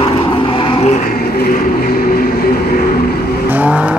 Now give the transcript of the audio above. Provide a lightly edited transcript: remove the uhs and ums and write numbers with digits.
(no speech)